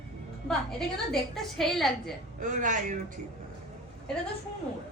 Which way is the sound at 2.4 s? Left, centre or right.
Right.